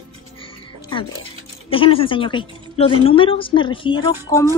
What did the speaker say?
A ver, déjenles enseño, ok. Lo de números me refiero como...